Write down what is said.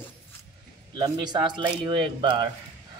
लंबी सांस ले लियो एक बार।